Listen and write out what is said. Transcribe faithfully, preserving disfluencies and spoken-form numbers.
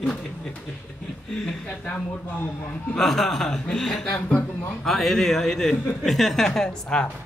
មិនកាត់តាមម៉ូតបងហ្មង មិនកាត់តាមគាត់ហ្មង អត់អីទេអីទេស្អាត។